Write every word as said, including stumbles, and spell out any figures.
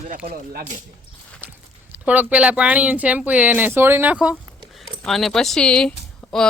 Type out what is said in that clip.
જરાક ઓલો લાગે છે. થોડોક પેલા પાણી અને શેમ્પુ એને સોળી નાખો અને પછી. અ,